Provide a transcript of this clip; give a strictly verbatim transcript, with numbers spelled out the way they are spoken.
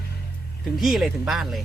ถึงที่เลยถึงบ้านเลย